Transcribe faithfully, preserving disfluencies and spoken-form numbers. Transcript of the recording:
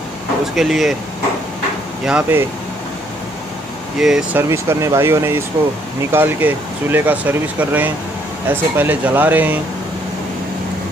उसके लिए यहाँ पे ये सर्विस करने भाइयों ने इसको निकाल के चूल्हे का सर्विस कर रहे हैं। ऐसे पहले जला रहे हैं।